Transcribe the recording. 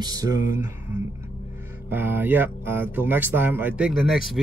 Soon. Yeah, till next time. I think the next video.